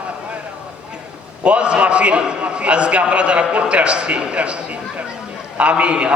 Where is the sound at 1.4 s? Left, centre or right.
Right.